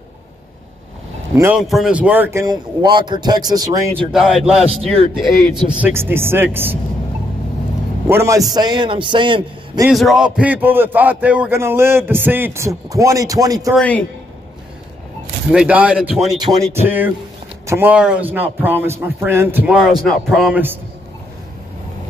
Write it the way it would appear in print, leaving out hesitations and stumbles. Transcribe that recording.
Known from his work in Walker, Texas Ranger, died last year at the age of 66. What am I saying? I'm saying these are all people that thought they were going to live to see 2023. And they died in 2022. Tomorrow is not promised, my friend. Tomorrow's not promised.